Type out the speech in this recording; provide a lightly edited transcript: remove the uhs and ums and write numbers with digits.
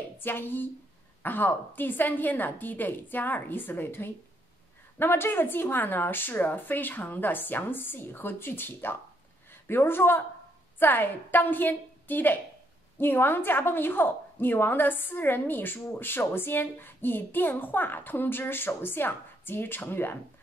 加1，然后第三天呢 D-Day加2，以此类推。那么这个计划呢是非常的详细和具体的。比如说，在当天 D-Day，女王驾崩以后，女王的私人秘书首先以电话通知首相及成员。